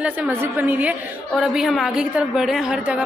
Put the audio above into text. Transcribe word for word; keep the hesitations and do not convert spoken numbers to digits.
से मस्जिद बनी हुई है और अभी हम आगे की तरफ बढ़ रहे हैं। हर जगह।